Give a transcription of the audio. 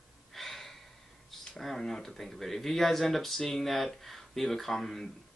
I don't know what to think of it. If you guys end up seeing that, leave a comment.